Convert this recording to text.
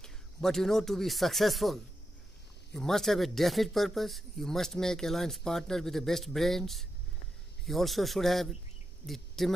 But you know, to be successful, you must have a definite purpose. You must make alliance partner with the best brains. You also should have the tremendous